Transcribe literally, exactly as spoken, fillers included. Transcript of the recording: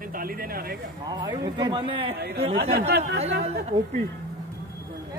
ताली देने आ रहे हैं क्या? हाँ भाई, वो तो मन है। O P.